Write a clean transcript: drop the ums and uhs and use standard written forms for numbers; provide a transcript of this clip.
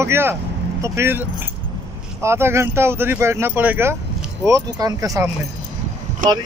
हो गया तो फिर आधा घंटा उधर ही बैठना पड़ेगा वो दुकान के सामने। और।